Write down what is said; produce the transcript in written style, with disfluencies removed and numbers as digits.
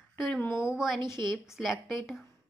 To remove any shape, select it.